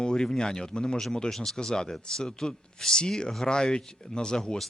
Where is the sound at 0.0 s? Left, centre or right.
Left.